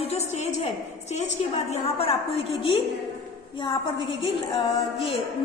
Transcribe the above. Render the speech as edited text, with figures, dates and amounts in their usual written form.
जो स्टेज है, स्टेज के बाद यहाँ पर आपको दिखेगी, यहाँ पर दिखेगी ये।